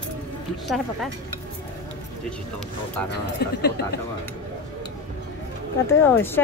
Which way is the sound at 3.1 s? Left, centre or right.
Left.